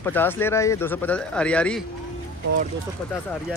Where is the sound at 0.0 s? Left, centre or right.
Centre.